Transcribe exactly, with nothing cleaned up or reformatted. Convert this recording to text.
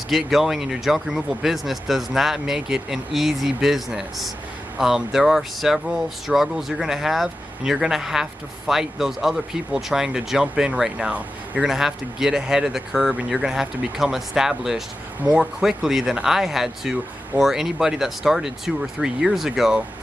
Get going in your junk removal business does not make it an easy business. Um, there are several struggles you're gonna have, and you're gonna have to fight those other people trying to jump in right now. You're gonna have to get ahead of the curve, and you're gonna have to become established more quickly than I had to, or anybody that started two or three years ago.